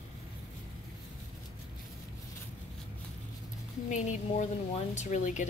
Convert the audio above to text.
You may need more than one to really get